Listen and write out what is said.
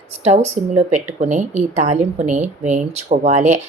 Stove సిమ్లో పెట్టుకుని ఈ తాలింపుని వేయించుకోవాలి.